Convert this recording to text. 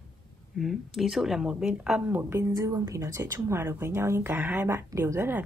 Ừ. Ví dụ là một bên âm, một bên dương thì nó sẽ trung hòa được với nhau, nhưng cả hai bạn đều rất là